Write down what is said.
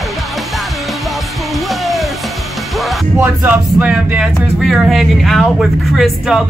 What's up, Slam Dancers? We are hanging out with Chris Dudley.